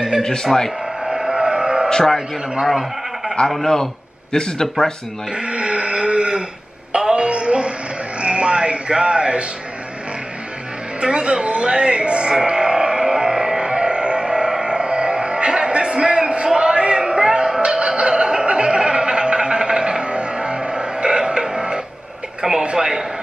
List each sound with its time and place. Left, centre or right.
0.2 s speech: centre
1.0 s vehicle: centre
1.9 s a man's voice: left
2.6 s speech: centre
3.6 s speech: centre
5.3 s a sound: right
7.2 s music: right
11.0 s speech: right
12.4 s music: right
13.6 s a sound: right
17.6 s music: right
22.4 s a sound: right